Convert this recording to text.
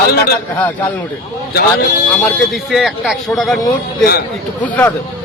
হ্যাঁ, জাল নোটে। আর আমাকে দিচ্ছে একটা 100 টাকার নোট, একটু খুচরা দেব।